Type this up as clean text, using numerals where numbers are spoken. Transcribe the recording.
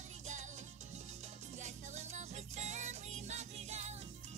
I fell in love with Family Madrigal.